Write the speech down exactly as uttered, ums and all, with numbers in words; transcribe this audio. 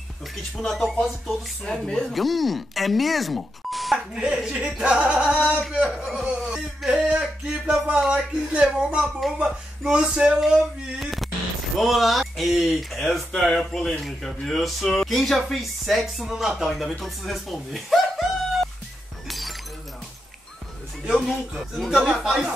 Eu fiquei tipo o Natal quase todo surdo. É mesmo? Hum, é mesmo? Inacreditável! E veio aqui pra falar que levou uma bomba no seu ouvido. Vamos lá. E esta é a polêmica, bicho. Quem já fez sexo no Natal? Ainda bem que eu não preciso responder. Eu não. Eu nunca. Você nunca nem faz.